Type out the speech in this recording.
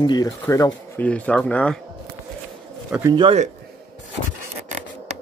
Get your little criddle for yourself now. Hope you enjoy it.